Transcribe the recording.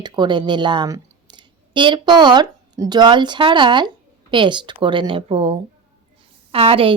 করে দিলাম। এরপর জল ছাড়াই পেস্ট করে নেব। আর এই